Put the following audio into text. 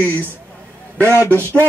That are destroyed.